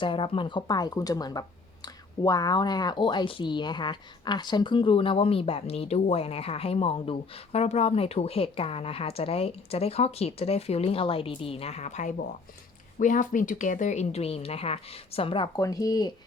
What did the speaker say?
ใจรับมันเข้าไป คุณจะเหมือนแบบ ว้าวนะคะ OIC นะคะอ่ะฉันเพิ่งรู้นะว่ามีแบบนี้ด้วยนะคะ ให้มองดูรอบๆในทุกเหตุการณ์นะคะ จะได้ข้อคิดจะได้ feeling อะไรดีๆนะคะไพ่บอก We have been together in dream นะคะสำหรับคนที่